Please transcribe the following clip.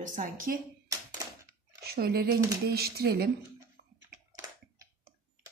Sanki. Şöyle rengi değiştirelim.